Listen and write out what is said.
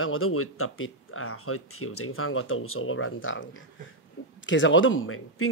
我都會特別去調整翻個倒數個 run down 嘅。其實我都唔明邊。